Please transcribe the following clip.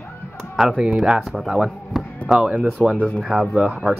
I don't think you need to ask about that one. Oh, and this one doesn't have the art.